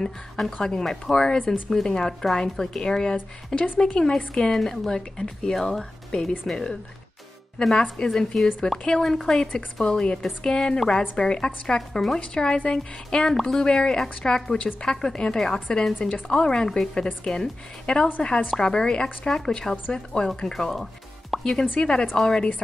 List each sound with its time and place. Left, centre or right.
0.6 s a woman's voice: centre
12.2 s speech: left